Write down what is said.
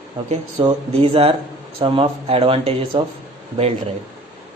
Okay, so these are some of advantages of belt drive.